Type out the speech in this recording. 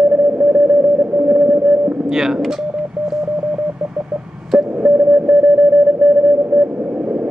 Yeah.